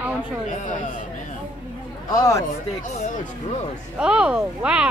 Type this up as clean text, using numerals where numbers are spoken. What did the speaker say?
I won't show you first. Oh, it sticks. Oh, that looks gross. Oh, wow.